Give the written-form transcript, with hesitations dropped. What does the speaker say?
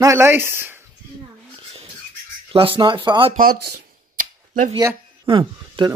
Night, Lace. No. Last night for iPods. Love ya. Oh, don't know.